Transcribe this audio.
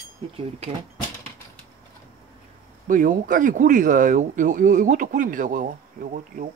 있죠, 이렇게. 뭐 요거까지 구리가 요것도 구리입니다. 요거.